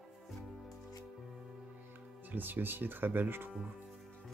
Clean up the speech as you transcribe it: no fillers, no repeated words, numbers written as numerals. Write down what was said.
Celle-ci aussi est très belle, je trouve.